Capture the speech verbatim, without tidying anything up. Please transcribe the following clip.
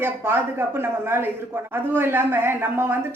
பாதுகாப்பு நம்ம மேல இருக்கும். அதுவும் இல்லாம நம்ம வந்து.